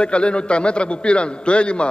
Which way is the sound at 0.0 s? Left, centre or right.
Left.